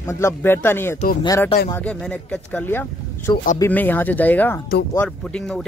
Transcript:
मतलब बैठता नहीं है। तो मेरा टाइम आ गया, मैंने कैच कर लिया। सो अभी मैं यहाँ से जाएगा तो और बोटिंग में उठे।